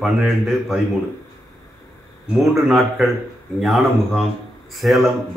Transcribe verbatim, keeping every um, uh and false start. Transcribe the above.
பன்னிரெண்டு, பதிமூணு மூன்று நாட்கள் ஞான முகாம் சேலம்.